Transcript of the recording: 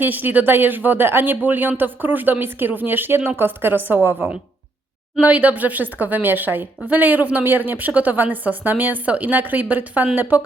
Jeśli dodajesz wodę, a nie bulion, to wkrusz do miski również jedną kostkę rosołową. No i dobrze wszystko wymieszaj. Wylej równomiernie przygotowany sos na mięso i nakryj brytfannę.